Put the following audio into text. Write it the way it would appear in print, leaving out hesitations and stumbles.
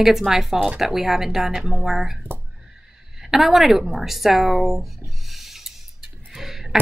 It's my fault that we haven't done it more. And I want to do it more, so I